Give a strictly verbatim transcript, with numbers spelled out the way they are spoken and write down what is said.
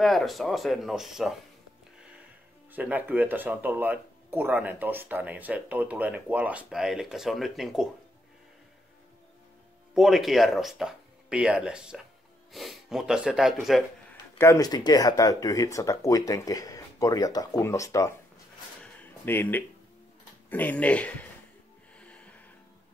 Väärässä asennossa. Se näkyy, että se on tollain kuranen tosta, niin se toi tulee niinku alaspäin. Eli se on nyt niinku puoli kierrosta pielessä. Mutta se täytyy, se käynnistin kehä täytyy hitsata kuitenkin, korjata, kunnostaa. Niin, niin, niin, niin.